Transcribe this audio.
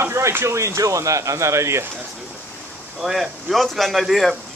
Copyright Joey and Joe on that idea. Absolutely. Oh yeah, we also got an idea.